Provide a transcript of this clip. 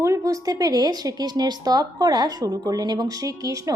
ভুল বুঝতে পেরে শ্রীকৃষ্ণের স্তব করা শুরু করলেন এবং শ্রীকৃষ্ণ